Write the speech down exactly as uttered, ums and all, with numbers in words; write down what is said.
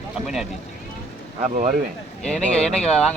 Company artist. அப்போ வருவேன். என்னைக்கு என்னைக்கு வாங்க.